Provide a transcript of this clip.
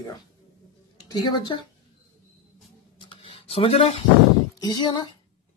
ठीक है बच्चा, समझ रहे हैं? इजी है ना?